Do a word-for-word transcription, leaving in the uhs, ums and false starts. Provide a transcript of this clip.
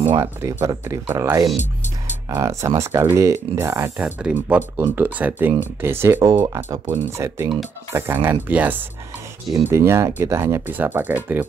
Semua driver-driver lain. Uh, sama sekali tidak ada trimpot untuk setting D C O ataupun setting tegangan bias. Intinya kita hanya bisa pakai driver.